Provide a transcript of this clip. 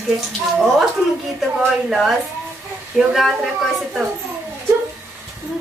के और तुम गीत गइलस यो गात रहे कैसे तो चुप।